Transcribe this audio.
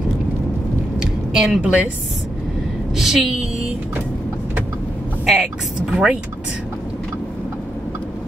In Bliss, she acts great.